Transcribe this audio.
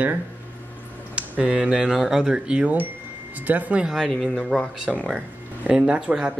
There. And then our other eel is definitely hiding in the rock somewhere. And that's what happens.